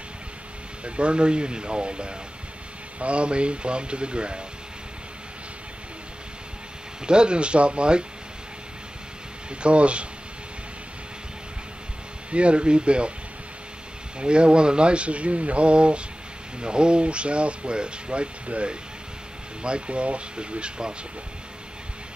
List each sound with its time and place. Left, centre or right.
0.8 s speech: right
7.1 s speech: right
9.5 s speech: right
12.3 s speech: right
14.2 s speech: right